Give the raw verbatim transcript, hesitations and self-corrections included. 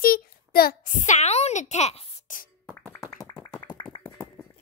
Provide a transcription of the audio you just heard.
See the sound test.